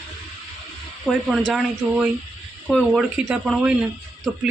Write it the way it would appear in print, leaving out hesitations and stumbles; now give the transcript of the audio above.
કોઈ પણ જાણીતું હોય, કોઈ ઓળખીતા પણ હોય ને તો.